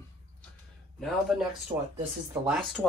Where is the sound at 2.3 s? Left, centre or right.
Centre.